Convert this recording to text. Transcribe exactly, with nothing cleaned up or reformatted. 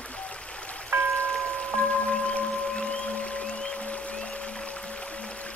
(no speech)